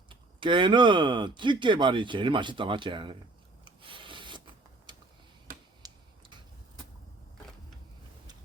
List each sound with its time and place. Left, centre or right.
0.1 s speech: right
3.6 s rub: right
5.5 s finger snapping: right
5.8 s tick-tock: centre